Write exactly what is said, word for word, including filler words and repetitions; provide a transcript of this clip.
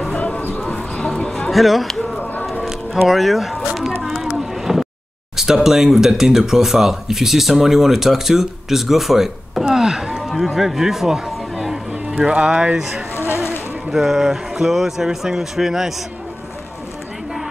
Hello. How are you? Stop playing with that Tinder profile. If you see someone you want to talk to, just go for it. Ah, you look very beautiful. Your eyes, the clothes, everything looks really nice.